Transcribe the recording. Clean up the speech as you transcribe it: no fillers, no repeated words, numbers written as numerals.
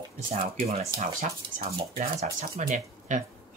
Xào kêu bằng là xào sắp, xào một lá, xào sắp anh em ha.